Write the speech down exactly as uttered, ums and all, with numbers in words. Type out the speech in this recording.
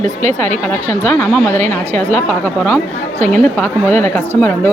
Display saree collections தான் நம்ம மதுரை நாச்சியாஸில் பார்க்க போகிறோம். ஸோ இங்கேருந்து பார்க்கும்போது அந்த கஸ்டமர் வந்து.